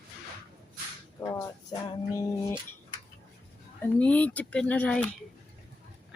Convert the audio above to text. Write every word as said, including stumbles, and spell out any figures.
ก็จะมี อันนี้จะเป็นอะไร